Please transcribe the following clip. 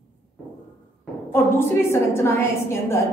और दूसरी संरचना है इसके अंदर।